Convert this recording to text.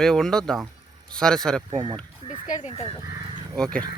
ఏ వండొద్దా? సరే సరే పో మరి. బిస్కెట్ తింటుంది. ఓకే.